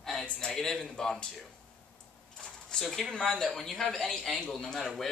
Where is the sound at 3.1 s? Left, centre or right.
Centre.